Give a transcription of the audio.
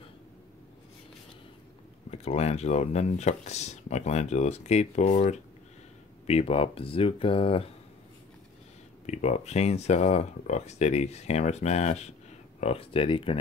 Michelangelo Nunchucks, Michelangelo Skateboard, Bebop Bazooka, Bebop Chainsaw, Rocksteady Hammer Smash, Rocksteady Grenade.